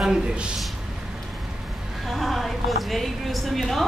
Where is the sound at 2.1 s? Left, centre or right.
Centre.